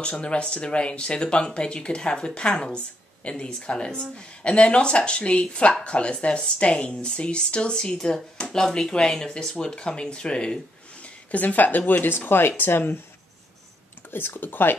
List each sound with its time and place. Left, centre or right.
0.0 s speech: left
8.5 s speech: centre
11.0 s speech: left
12.3 s speech: left
14.1 s speech: left